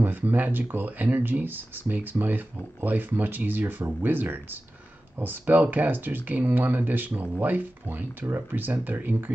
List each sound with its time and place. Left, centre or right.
0.0 s speech: right